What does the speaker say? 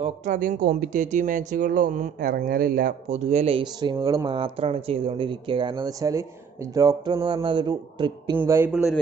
Doctor അധികം competitive മാച്ചുകളിലൊന്നും ഇറങ്ങലില്ല. പൊതുവേ live സ്ട്രീമുകൾ മാത്രമാണ് ചെയ്തുകൊണ്ടിരിക്കുക. കാരണം എന്ന് വെച്ചാൽ ഡോക്ടർ എന്ന് പറഞ്ഞാൽ അതൊരു ട്രിപ്പിംഗ് വൈബുള്ളൊരു.